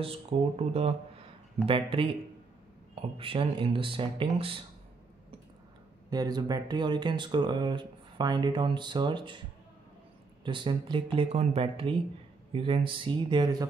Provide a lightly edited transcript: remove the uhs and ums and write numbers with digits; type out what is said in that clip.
Just go to the battery option in the settings. There is a battery, or you can find it on search. Just simply click on battery. You can see there is a